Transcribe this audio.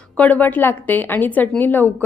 कडवट लागते आणि चटणी लवकर.